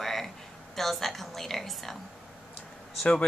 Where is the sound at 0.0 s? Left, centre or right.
Centre.